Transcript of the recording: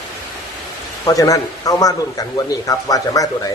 เพราะฉะนั้นเฮามาลุ้นกันงวดนี้ครับว่าจะมาตัวใด